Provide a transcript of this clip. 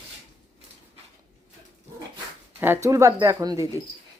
হ্যাঁ, চুল বাঁধবে এখন দিদি।